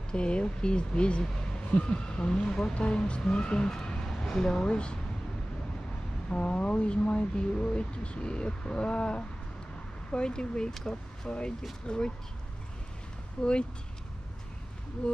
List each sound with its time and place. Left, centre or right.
0.1 s speech: left
6.3 s speech: left
13.4 s speech: left